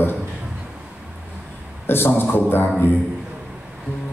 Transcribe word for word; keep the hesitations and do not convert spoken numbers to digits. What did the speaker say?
This song's called Damn You.